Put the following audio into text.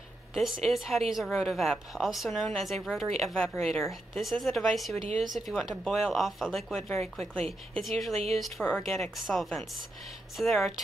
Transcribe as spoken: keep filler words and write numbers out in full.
This is how to use a Rotavap, also known as a rotary evaporator. This is a device you would use if you want to boil off a liquid very quickly. It's usually used for organic solvents. So there are